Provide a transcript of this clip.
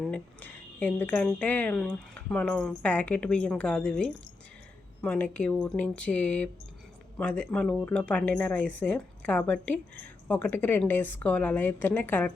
ఎందుకంటే మనం ప్యాకెట్ బియ్యం కాదు ఇవి, మనకి ఊరి నుంచి అదే మన ఊర్లో పండిన రైసే కాబట్టి ఒకటికి రెండు వేసుకోవాలి. అలా అయితేనే కరెక్ట్.